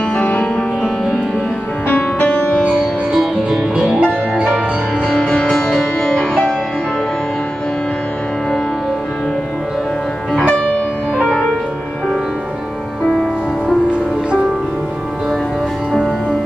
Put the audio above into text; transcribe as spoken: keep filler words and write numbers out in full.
(no speech)